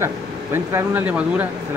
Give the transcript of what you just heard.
Va a entrar una levadura, se